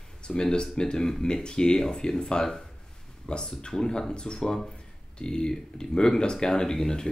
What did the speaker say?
Zumindest mit dem Metier auf jeden Fall was zu tun hatten zuvor. Die mögen das gerne, die gehen natürlich.